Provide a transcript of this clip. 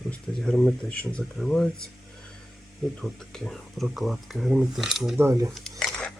Ось тут герметично закривається. І тут такі прокладки герметично. Далі.